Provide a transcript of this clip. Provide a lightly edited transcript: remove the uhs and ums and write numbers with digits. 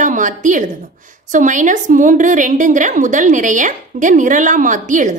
மாற்றி எழுதணும். ஸோ -3 2ங்கிற முதல் நிறைய இங்கே நிரலாக மாற்றி எழுதணும்.